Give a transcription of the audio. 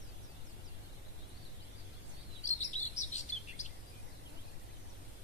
(no speech)